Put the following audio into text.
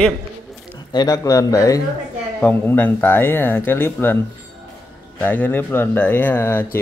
Lấy đất lên để Phong cũng đang tải cái clip lên, tải cái clip lên để chiều.